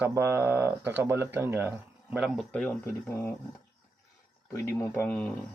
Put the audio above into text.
Kakabalat lang niya, malambot pa yon. Pwede mo pang